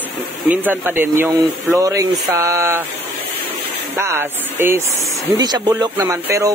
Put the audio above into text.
Minsan pa din yung flooring sa taas is hindi siya bulok naman pero